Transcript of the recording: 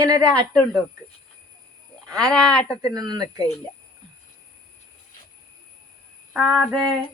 ഇങ്ങനെ ഒരു ആട്ടമുണ്ട് ഓക്ക്. ഞാൻ ആ ആട്ടത്തിനൊന്നും നിൽക്കയില്ല. ആ അതെ.